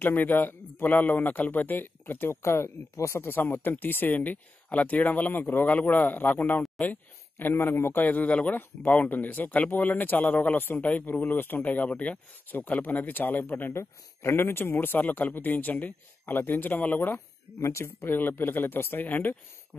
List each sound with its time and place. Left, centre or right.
0.0 s speech: left
2.4 s speech: left
3.2 s speech: left
7.7 s a man's voice: left
8.0 s speech: left
8.5 s speech: left
17.6 s speech: left